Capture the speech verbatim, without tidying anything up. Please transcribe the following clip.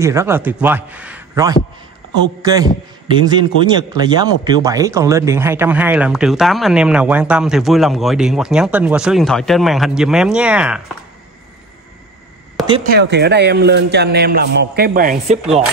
Thì rất là tuyệt vời. Rồi, ok, điện zin của Nhật là giá một triệu bảy, còn lên điện hai trăm hai mươi là một triệu tám. Anh em nào quan tâm thì vui lòng gọi điện hoặc nhắn tin qua số điện thoại trên màn hình giùm em nha. Tiếp theo thì ở đây em lên cho anh em là một cái bàn xếp gọn.